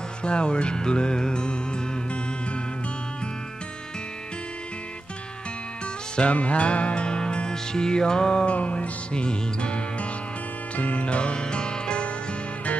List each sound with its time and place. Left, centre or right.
0.2 s music: left
6.1 s music: left